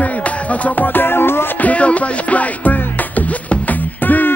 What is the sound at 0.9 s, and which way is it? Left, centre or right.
Music, left.